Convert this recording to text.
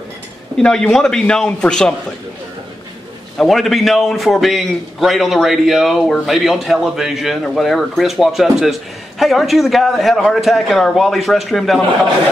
You know, you want to be known for something. I wanted to be known for being great on the radio or maybe on television or whatever. Chris walks up and says, "Hey, aren't you the guy that had a heart attack in our Wally's restroom down on McCauley?"